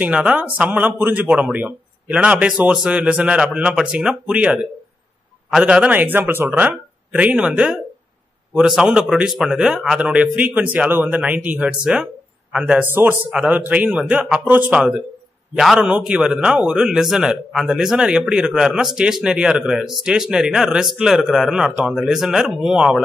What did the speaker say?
தான் சம்மெல்லாம் புரிஞ்சு போட முடியும். இல்லைன்னா அப்படியே சோர்ஸ் லிசனர் அப்படின்லாம் படிச்சீங்கன்னா புரியாது. அதுக்காக தான் நான் எக்ஸாம்பிள் சொல்றேன். ட்ரெயின் வந்து ஒரு சவுண்டை ப்ரொடியூஸ் பண்ணுது, அதனுடைய ஃப்ரீக்வன்சி அளவு வந்து 90 ஹெர்ட்ஸ். அந்த சோர்ஸ் அதாவது ட்ரெயின் வந்து அப்ரோச் ஆகுது. யாரை நோக்கி வருதுன்னா ஒரு லிசனர். அந்த லிசனர் எப்படி இருக்கிறாருன்னா ஸ்டேஷனரியா இருக்கிறாரு. ஸ்டேஷனரினா ரெஸ்ட்ல இருக்கிறாருன்னு அர்த்தம். அந்த லிசனர் மூவ் ஆகல.